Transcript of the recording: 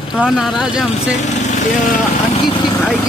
थोड़ा नाराज है हमसे। अंकित की भाई की।